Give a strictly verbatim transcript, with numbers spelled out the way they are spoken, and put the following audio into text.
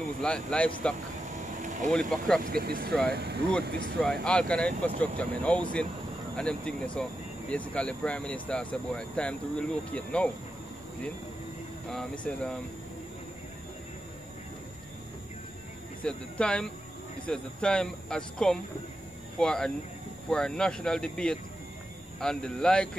Lose li livestock, a whole heap of crops get destroyed, road destroyed, all kind of infrastructure, man, housing and them things. So basically, the Prime Minister said, boy, time to relocate now. See? Um, he said, um, he said the time, he says the time has come for a, for a national debate and the likely.